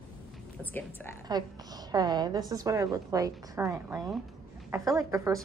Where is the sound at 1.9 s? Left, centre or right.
Centre.